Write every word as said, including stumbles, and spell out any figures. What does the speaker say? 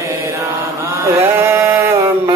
Rama.